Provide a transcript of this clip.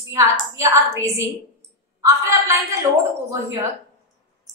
We are raising. After applying the load over here,